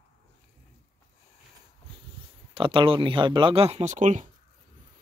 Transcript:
Tata lor Mihai Blaga, mascul.